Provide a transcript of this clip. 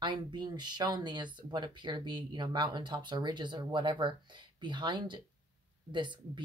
I'm being shown these what appear to be, you know, mountaintops or ridges or whatever behind this.